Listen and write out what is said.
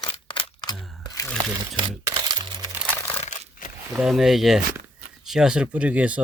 자, 이렇게 붙여. 그 다음에 이제 씨앗을 뿌리기 위해서.